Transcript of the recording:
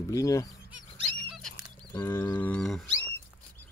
Lublinie.